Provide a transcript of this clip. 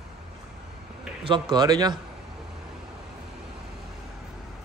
Gioăng cửa đây nhá.